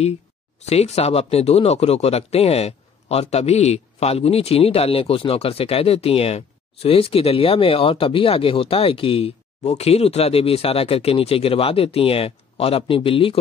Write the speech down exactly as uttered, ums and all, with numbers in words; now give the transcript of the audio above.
शेख साहब अपने दो नौकरों को रखते हैं और तभी फाल्गुनी चीनी डालने को उस नौकर से कह देती हैं सुरेश की दलिया में, और तभी आगे होता है कि वो खीर उत्तरा देवी इशारा करके नीचे गिरवा देती हैं और अपनी बिल्ली को।